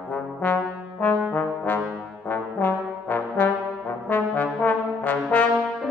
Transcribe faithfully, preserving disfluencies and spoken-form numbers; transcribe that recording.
(no speech)